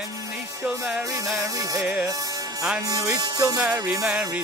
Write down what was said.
Many shall merry, merry here, and we shall merry, merry.